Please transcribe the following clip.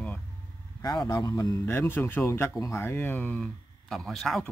Khá là đông, mình đếm sương sương chắc cũng phải tầm khoảng 60.